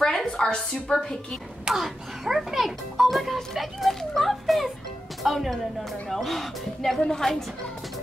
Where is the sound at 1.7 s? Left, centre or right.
Centre.